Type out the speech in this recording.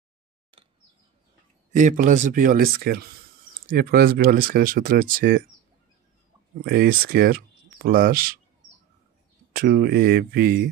A plus B all square, A plus B all স্কোয়ারের সূত্র হচ্ছে A square plus 2ab।